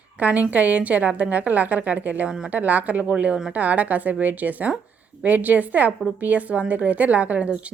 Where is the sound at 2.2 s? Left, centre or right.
Centre.